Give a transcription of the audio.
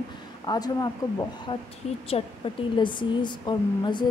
आज हम आपको बहुत ही चटपटी, लजीज और मज़े।